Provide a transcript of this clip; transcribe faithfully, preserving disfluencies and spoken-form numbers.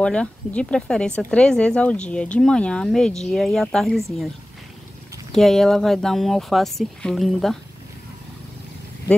Olha, de preferência três vezes ao dia, de manhã, meio-dia e à tardezinha. Que aí ela vai dar uma alface linda.